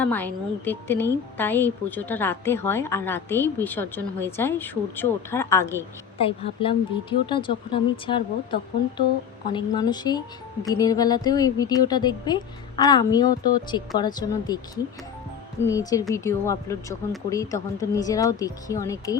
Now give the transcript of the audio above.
মায়ের মুখ দেখতে নেই, তাই এই পুজোটা রাতে হয় আর রাতেই বিসর্জন হয়ে যায় সূর্য ওঠার আগে। তাই ভাবলাম ভিডিওটা যখন আমি ছাড়বো তখন তো অনেক মানুষই দিনের বেলাতেও এই ভিডিওটা দেখবে, আর আমিও তো চেক করার জন্য দেখি। নিজের ভিডিও আপলোড যখন করি তখন তো নিজেরাও দেখি অনেকেই।